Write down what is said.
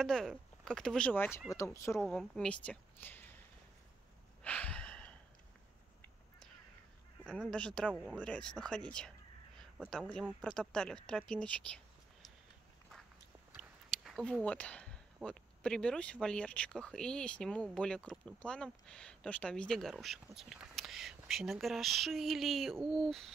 Надо как-то выживать в этом суровом месте. Она даже траву умудряется находить. Вот там, где мы протоптали в тропиночке. Вот. Вот. Приберусь в вольерчиках и сниму более крупным планом, потому что там везде горошек. Вот смотри. Вообще нагорошили. Уф.